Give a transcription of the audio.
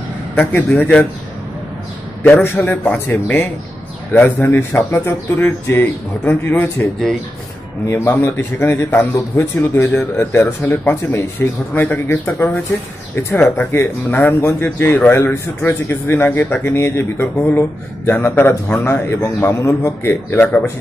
তাকে 2013 সালের 5 মে রাজধানীর শাপলা চত্বরের যে ঘটনাটি রয়েছে, যেই মামলাটি, সেখানে যে তাণ্ডব হয়েছিল 2013 সালের 5 মে, সেই ঘটনায় তাকে গ্রেফতার করা হয়েছে। এছাড়া তাকে নারায়ণগঞ্জের যে রয়্যাল রিসোর্ট রয়েছে, কিছুদিন আগে তাকে নিয়ে যে বিতর্ক হলো, জান্নাতারা ঝর্ণা এবং মামুনুল হককে এলাকাবাসী।